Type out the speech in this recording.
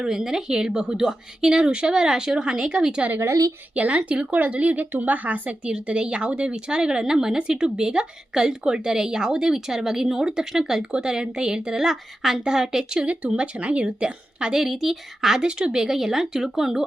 ಎಂದಲೇ ಹೇಳಬಹುದು. ಇನ್ನು ವೃಷಭ ರಾಶಿಯವರು ಅನೇಕ ವಿಚಾರಗಳಲ್ಲಿ ಎಲ್ಲ ತಿಳ್ಕೊಳ್ಳೋದ್ರಲ್ಲಿ ಇವ್ರಿಗೆ ತುಂಬ ಆಸಕ್ತಿ ಇರುತ್ತದೆ. ಯಾವುದೇ ವಿಚಾರಗಳನ್ನು ಮನಸ್ಸಿಟ್ಟು ಬೇಗ ಕಲ್ತ್ಕೊಳ್ತಾರೆ. ಯಾವುದೇ ವಿಚಾರವಾಗಿ ನೋಡಿದ ತಕ್ಷಣ ಕಲ್ತ್ಕೋತಾರೆ ಅಂತ ಹೇಳ್ತಾರಲ್ಲ, ಅಂತಹ ಟಚ್ ಇವ್ರಿಗೆ ತುಂಬ ಚೆನ್ನಾಗಿರುತ್ತೆ. ಅದೇ ರೀತಿ ಆದಷ್ಟು ಬೇಗ ಎಲ್ಲ ತಿಳ್ಕೊಂಡು.